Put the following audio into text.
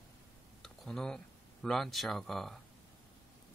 この launcher が。